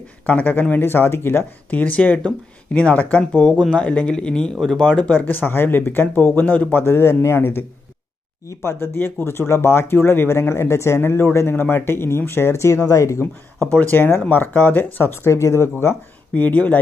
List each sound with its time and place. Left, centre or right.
0.3 s speech: left
1.7 s speech: left
3.3 s speech: centre
4.8 s speech: left
6.8 s speech: left
13.7 s speech: left
16.3 s speech: left